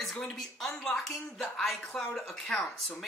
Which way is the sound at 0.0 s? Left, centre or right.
Centre.